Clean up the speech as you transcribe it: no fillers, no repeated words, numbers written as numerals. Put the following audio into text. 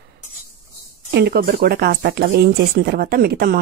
ఎండు కొబ్బరి కూడా కాస్త అట్లా వేయించేసిన తర్వాత మిగతా